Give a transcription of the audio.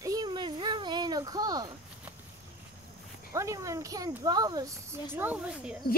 He was never in a car. Only when Ken drove us here.